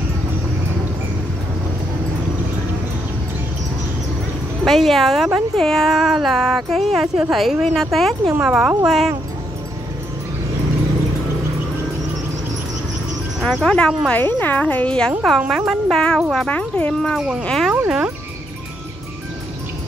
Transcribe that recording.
Bây giờ bến xe là cái siêu thị Vinatex nhưng mà bỏ hoang. Có Đông Mỹ nè thì vẫn còn bán bánh bao và bán thêm quần áo nữa.